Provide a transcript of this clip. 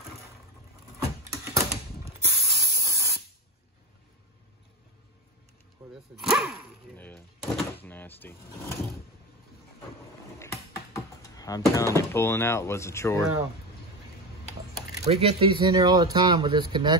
Well, this is nasty here. Yeah, this is nasty. I'm telling you, pulling out was a chore. Yeah. We get these in here all the time with this connector.